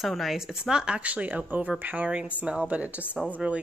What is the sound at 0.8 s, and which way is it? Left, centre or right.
Speech, right.